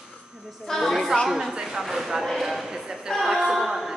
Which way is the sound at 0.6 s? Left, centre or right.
Centre.